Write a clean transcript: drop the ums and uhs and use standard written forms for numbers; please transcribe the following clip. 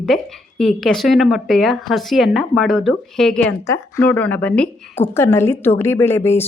ಈ ಕೆಸುವಿನ ಮೊಟ್ಟೆಯ ಹಸಿಯನ್ನು ಮಾಡೋದು ಹೇಗೆ ಅಂತ ನೋಡೋಣ ಬನ್ನಿ. ಕುಕ್ಕರ್ನಲ್ಲಿ ತೊಗರಿಬೇಳೆ.